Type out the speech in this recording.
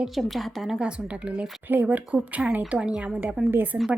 एक चमचा हातानं घासून टाकलेले आहे. फ्लेवर खूप छान येतो आणि यामध्ये आपण बेसन पण.